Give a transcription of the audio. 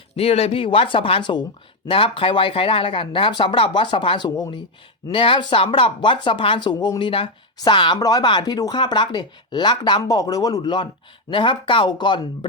นี่เลยพี่วัดสะพานสูงนะครับใครไวใครได้แล้วกันนะครับสำหรับวัดสะพานสูงองค์นี้นะครับสำหรับวัดสะพานสูงองค์นี้นะ300 บาทพี่ดูคาบรักดิลักดำบอกเลยว่าหลุดล่อนนะครับ เก่าก่อน